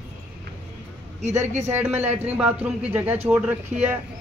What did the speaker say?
इधर की साइड में लैट्रिन बाथरूम की जगह छोड़ रखी है।